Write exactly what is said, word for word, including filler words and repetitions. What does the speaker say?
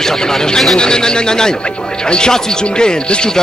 Nein, nein, nein, nein, nein, nein, nein. Ein Schatzi zum Gehen. Bist du